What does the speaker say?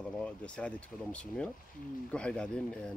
Oo dee salaadii tukado muslimiina. Marka waxay yidhahdeen.